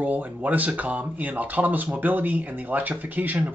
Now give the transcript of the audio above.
Role and what is to come in autonomous mobility and the electrification of